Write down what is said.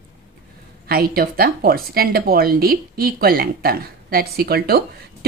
Height of the poles, രണ്ട് പോളിന്റെയും equal length ആണ്. That's equal to.